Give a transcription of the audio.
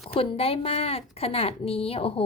คุณได้มากขนาดนี้โอ้โห